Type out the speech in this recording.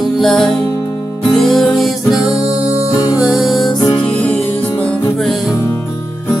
Lie. There is no excuse, my friend.